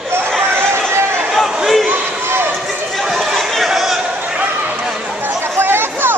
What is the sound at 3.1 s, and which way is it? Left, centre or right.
Chatter, centre.